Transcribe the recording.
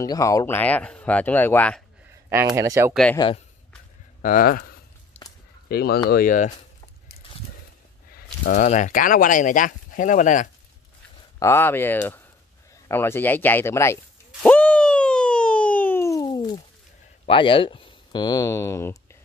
Cái hồ lúc nãy á, và chúng ta qua ăn thì nó sẽ ok hơn. Đó. Thì mọi người nè, cá nó qua đây nè cha, thấy nó bên đây nè. Đó, bây giờ ông nội sẽ giấy chay từ bên đây. Quá dữ. Ừ.